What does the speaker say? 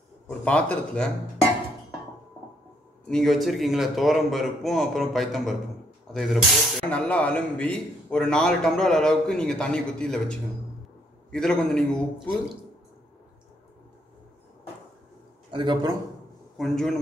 ஒரு பாத்திரத்தில் நீங்கள் வச்சுருக்கீங்களே துவரம் பருப்பும் அப்புறம் பைத்தம் பருப்பும், அதை இதில் போட்டு நல்லா அலும்பி ஒரு 4 டம்ளர் அளவுக்கு நீங்கள் தண்ணி ஊற்றி இதில் வச்சுக்கணும். இதில் கொஞ்சம் நீங்கள் உப்பு, அதுக்கப்புறம் கொஞ்சோண்டு.